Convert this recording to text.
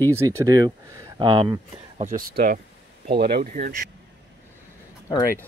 Easy to do. I'll just pull it out here. All right,